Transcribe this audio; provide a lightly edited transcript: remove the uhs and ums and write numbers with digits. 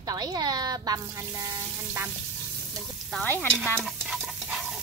Tỏi bằm, hành bằm, mình tỏi hành bằm.